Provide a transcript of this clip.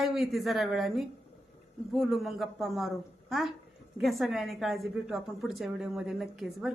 येते जरा वेळाने, बोलू मग, गप्पा मारू. हा, घ्या सगळ्यांनी काळजी, भेटू आपण पुढच्या व्हिडिओमध्ये नक्कीच बरं.